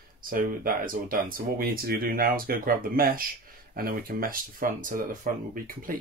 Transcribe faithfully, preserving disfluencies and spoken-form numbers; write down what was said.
So that is all done. So what we need to do now is go grab the mesh, and then we can mesh the front so that the front will be complete.